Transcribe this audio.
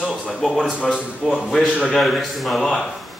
Like, what is most important? Where should I go next in my life?